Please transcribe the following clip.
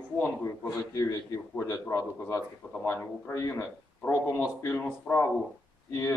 Фонду і козаків, які входять в Раду козацьких отаманів України, робимо спільну справу і.